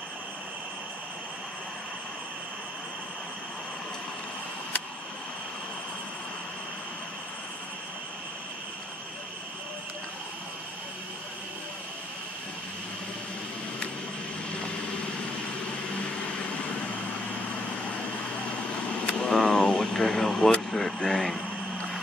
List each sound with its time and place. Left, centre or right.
15.9 s vehicle: left
19.2 s vehicle: centre
20.7 s a sound: centre